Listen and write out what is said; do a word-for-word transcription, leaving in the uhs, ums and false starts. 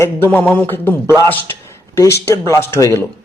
একদম আমার মুখে একদম ব্লাস্ট, টেস্টের ব্লাস্ট হয়ে গেল।